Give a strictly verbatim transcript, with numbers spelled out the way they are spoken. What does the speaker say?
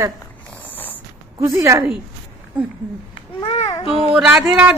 घुसी जा रही। तो राधे राधे।